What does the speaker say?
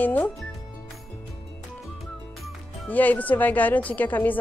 E aí você vai garantir que a camisa